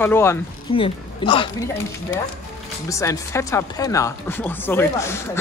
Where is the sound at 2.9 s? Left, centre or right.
Centre.